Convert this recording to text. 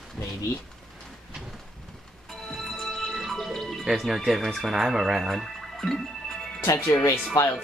Maybe. There's no difference when I'm around. Time to erase file.